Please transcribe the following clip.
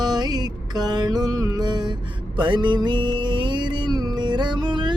കാണുന്ന പനിനീരിൻ നിറമുള്ള.